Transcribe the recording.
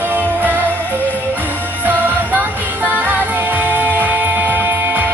その日まで。